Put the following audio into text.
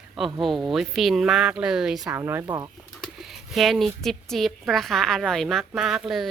โอ้โห ฟินมากเลยสาวน้อยบอก แค่นี้จิบจิบนะคะ อร่อยมากๆเลย